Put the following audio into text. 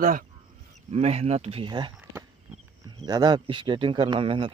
मेहनत भी है, ज़्यादा स्केटिंग करना मेहनत।